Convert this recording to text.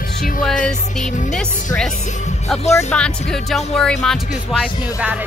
She was the mistress of Lord Montagu. Don't worry, Montagu's wife knew about it.